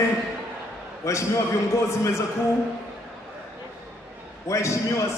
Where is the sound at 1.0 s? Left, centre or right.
Left.